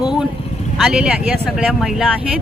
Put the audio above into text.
होऊन आलेल्या या सगळ्या महिला आहेत.